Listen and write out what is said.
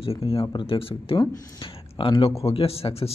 यहाँ पर देख सकते हो अनलॉक हो गया सक्सेस।